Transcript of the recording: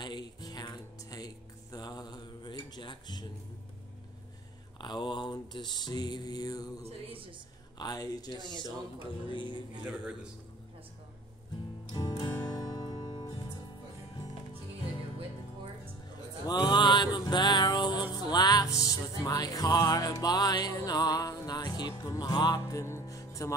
I can't take the rejection. I won't deceive you. So he's just I just don't believe He's never heard this. That's cool. So you can either do it with the chords or without. Well, I'm a barrel of laughs with my carbine on. I keep 'em hopping to my